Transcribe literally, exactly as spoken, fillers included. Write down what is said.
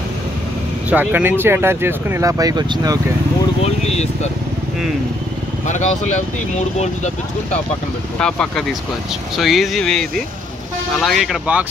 So అక్కడి నుంచి attach చేసుకుని ఇలా పైకి వచ్చింది. ఓకే, మూడు బోల్ట్లు ఇస్తారు. మనకు అవసరం లేకపోతే ఈ మూడు బోల్ట్లు తప్పించుకుని టాప్ పక్కన పెట్టుకో, టాప్ పక్క తీసుకోవచ్చు. So easy way ఇది. అలాగే ఇక్కడ బాక్స్.